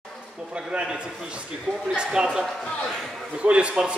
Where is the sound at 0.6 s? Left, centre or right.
Centre.